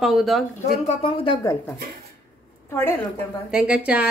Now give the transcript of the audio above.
उदक 2 कपां उदक घालता. थोडे न्हू तेंका. तांकां 4.